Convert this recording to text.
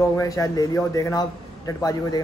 में शायद ले लिया हो, देखना आप जट पाजी को देखना।